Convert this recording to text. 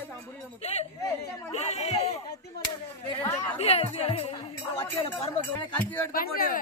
கத்தி எடுத்து போடு.